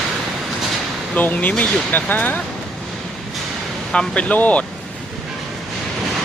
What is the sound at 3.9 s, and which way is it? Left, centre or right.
Speech, left.